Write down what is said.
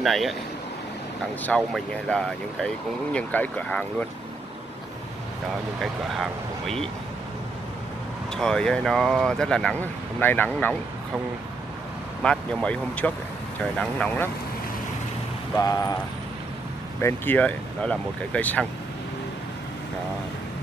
Này ấy, đằng sau mình ấy là những cái cửa hàng luôn. Đó, những cái cửa hàng của Mỹ. Trời ơi, nó rất là nắng, hôm nay nắng nóng, không mát như mấy hôm trước, trời nắng nóng lắm. Và bên kia ấy, nó là một cái cây xăng. Đó.